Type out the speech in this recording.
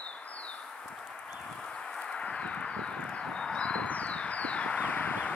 (no speech)